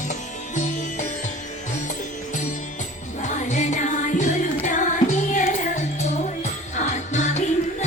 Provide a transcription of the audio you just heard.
ബാലനായൊരു ദാനിയേലപ്പോൾ ആത്മാവിൻ.